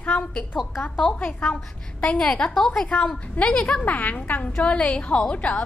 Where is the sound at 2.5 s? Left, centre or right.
Centre.